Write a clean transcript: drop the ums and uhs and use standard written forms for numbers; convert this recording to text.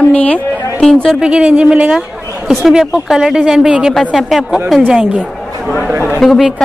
नहीं है, 300 रुपये की रेंज में मिलेगा। इसमें भी आपको कलर डिजाइन भैया के पास यहाँ पे आपको मिल जाएंगे। देखो भैया।